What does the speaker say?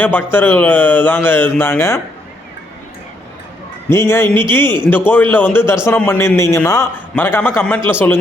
பக்தர்கள் தாங்க இருந்தாங்க. நீங்கள் இன்னைக்கு இந்த கோவிலில் வந்து தரிசனம் பண்ணியிருந்தீங்கன்னா மறக்காமல் கமெண்ட்டில் சொல்லுங்கள்.